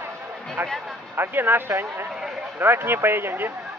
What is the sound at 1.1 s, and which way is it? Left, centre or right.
Speech, right.